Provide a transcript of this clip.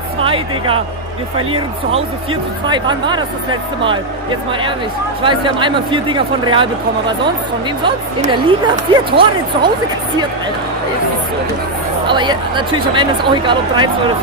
2, Digga. Wir verlieren zu Hause 4:2. Wann war das das letzte Mal? Jetzt mal ehrlich. Ich weiß, wir haben einmal 4 Dinger von Real bekommen, aber sonst, von wem sonst? In der Liga 4 Tore zu Hause kassiert, Alter. Es ist so. Aber ja, natürlich am Ende ist auch egal, ob 3-2 oder